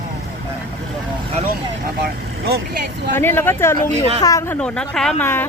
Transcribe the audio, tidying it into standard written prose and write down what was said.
เอาลุงมาก่อนลุง อันนี้เราก็เจอลุงอยู่ข้างถนนนะคะมา